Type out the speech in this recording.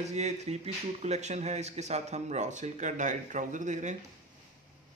ये 3 piece suit collection है। इसके साथ हम रॉ सिल्क का डाइड ट्राउज़र दे रहे हैं।